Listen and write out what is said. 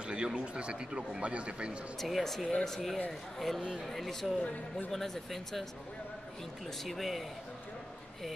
Le dio lustre ese título con varias defensas. Sí, así es, sí. Él hizo muy buenas defensas, inclusive.